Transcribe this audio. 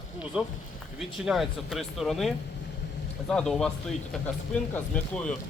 Кузов відчиняється в три сторони. Ззаду у вас стоїть така спинка з м'якою.